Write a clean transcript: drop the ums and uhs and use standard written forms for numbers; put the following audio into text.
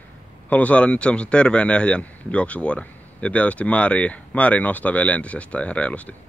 Haluan saada nyt semmosen terveen ehjän juoksuvuoden. Ja tietysti määriä nostaa vielä entisestä ihan reilusti.